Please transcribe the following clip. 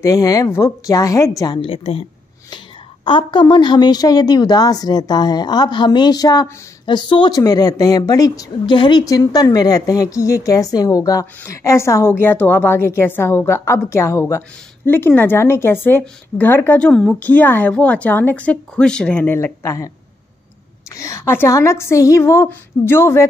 हैं वो क्या है जान लेते हैं। आपका मन हमेशा यदि उदास रहता है, आप हमेशा सोच में रहते हैं, बड़ी गहरी चिंतन में रहते हैं कि ये कैसे होगा, ऐसा हो गया तो अब आगे कैसा होगा, अब क्या होगा, लेकिन न जाने कैसे घर का जो मुखिया है वो अचानक से खुश रहने लगता है। अचानक से ही वो जो व्यक्ति